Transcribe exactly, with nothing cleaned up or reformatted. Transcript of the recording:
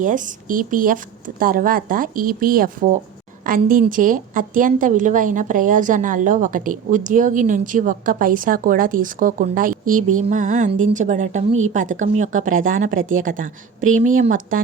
Yes, EPF తర్వాత EPFO అందించే అత్యంత విలువైన ప్రయోజనాల్లో ఒకటి. ఉద్యోగి నుంచి ఒక్క పైసా కూడా తీసుకోకుండా ఈ బీమా అందించబడటం ఈ పథకం యొక్క ప్రధాన ప్రత్యేకత. ప్రీమియం మొత్తాన్ని.